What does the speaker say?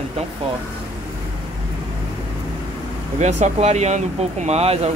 Tão forte. Eu venho só clareando um pouco mais.